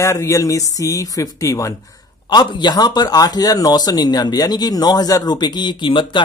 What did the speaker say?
Realme C51। अब यहां पर 8,999 यानी कि 9,000 रुपए की ये कीमत का।